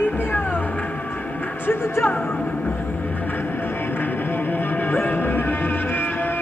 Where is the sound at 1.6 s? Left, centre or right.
Left.